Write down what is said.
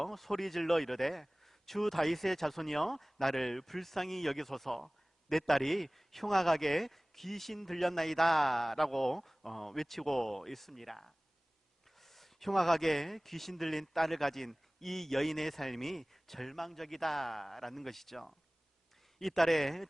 소리질러 이르되 주 다윗의 자손이여 나를 불쌍히 여기소서. 내 딸이 흉악하게 귀신 들렸나이다 라고 외치고 있습니다. 흉악하게 귀신 들린 딸을 가진 이 여인의 삶이 절망적이다라는 것이죠. 이 딸의